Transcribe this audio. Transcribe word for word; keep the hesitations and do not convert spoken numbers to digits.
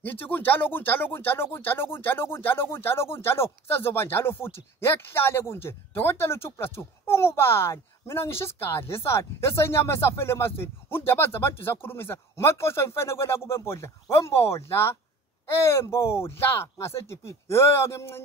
Ngithi kunjalo kunjalo kunjalo kunjalo kunjalo kunjalo kunjalo kunjalo, kusazoba njalo futhi, ngeke kuhlale kunje. Dokotela u-two plus two ungubani? Mina ngisho isigadla esani esenyama esafele emazweni, undaba zabantu zakhulumisa umaxoshwa imfene kwela kube mbodla wembodla embodla ngasedipini. Hey, angimncinci.